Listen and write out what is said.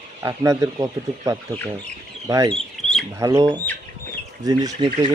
আপনাদের কতটুকু পার্থক্য হয়। ভাই, ভালো জিনিস নিতে।